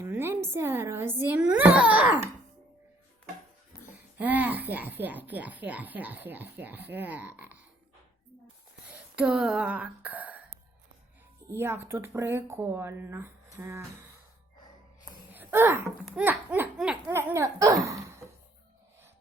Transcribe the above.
Розімнемся, розімна. Ха-ха-ха-ха-ха-ха-ха. Так. Як тут прикольно. А. А, на, на, на, на, на. А.